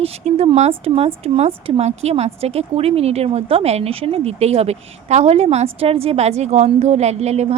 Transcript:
কিন্তু must must must মাখিয়ে মাছটাকে 20 মিনিটের মতো ম্যারিনেশনে দিতেই হবে, তাহলে মাছটার যে বাজে গন্ধ, ল্যালল্যালে।